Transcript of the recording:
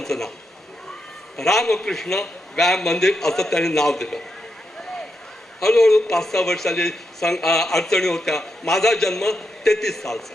नाव रामकृष्ण व्यायाम मंदिर असं त्यांनी नाव दिलं. हळूहळू 5-6 वर्षांनी अडचणी होत्या. माझा जन्म 33 सालचा.